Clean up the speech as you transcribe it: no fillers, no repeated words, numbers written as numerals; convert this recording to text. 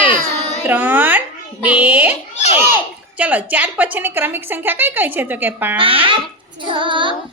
3, 2, 1. ચલો, 4 પછીની ક્રમિક સંખ્યા કઈ કઈ છે? તો કે 5. 6.